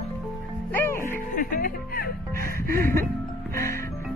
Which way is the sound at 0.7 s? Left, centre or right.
Centre.